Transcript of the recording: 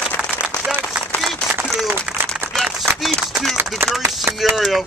That speaks to the very scenario.